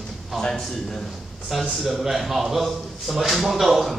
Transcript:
好，三次那种。三次的，对不对？好，说什么情况都有可能。